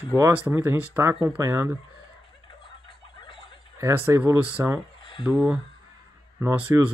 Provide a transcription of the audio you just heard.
Gosta, muita gente está acompanhando essa evolução do nosso Yuzu.